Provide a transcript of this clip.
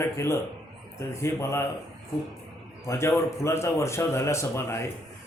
केलं तर हे मला खूप माझ्यावर फुलाचा वर्षाव झाल्यासमान आहे.